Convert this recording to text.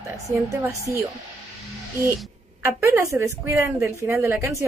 Siente vacío. Y apenas se descuidan del final de la canción,